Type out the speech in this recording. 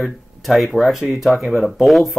type. We're actually talking about a bold